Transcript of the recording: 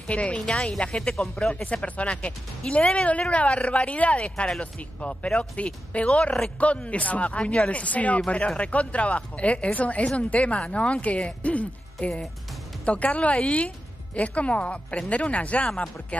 Genuina y la gente compró ese personaje. Y le debe doler una barbaridad dejar a los hijos. Pero sí, pegó recontra Es un puñal, eso sí, Pero recontra bajo. Es un tema, ¿no? Que tocarlo ahí es como prender una llama, porque